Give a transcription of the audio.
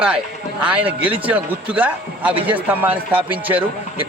ఆయన గెలిచిన గుర్తుగా ఆ విజయస్తంభాన్ని స్థాపించారు.